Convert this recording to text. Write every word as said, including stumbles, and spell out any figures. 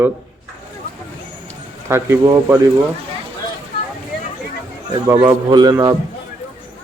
থাকিবও পাৰিব। এই বাবা ভোলেনাথ।